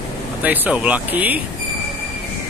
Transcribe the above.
A tady jsou vlaky.